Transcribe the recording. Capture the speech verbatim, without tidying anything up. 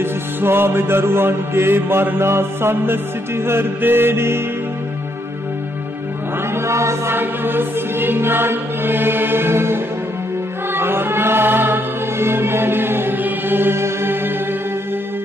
ස්වාමි දරුවන්ගේ මරණාසන්න සිටි හෘදේනි. මරණාසන්නව සිටින්නන්ට කරුණා කළ මැනව.